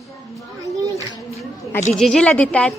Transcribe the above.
आधी जेजेला देतात.